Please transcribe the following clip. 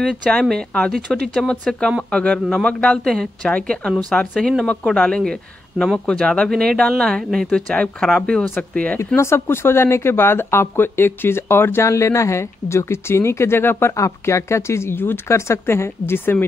हुए चाय में आधी छोटी चम्मच से कम अगर नमक डालते हैं, चाय के अनुसार से ही नमक को डालेंगे, नमक को ज़्यादा भी नहीं डालना है, नहीं तो चाय खराब भी हो सकती है। इतना सब कुछ हो जाने के बाद आपको एक चीज़ और जान लेना है, जो कि चीनी के जगह पर आप क्या क्या चीज़ यूज कर सकते हैं जिससे।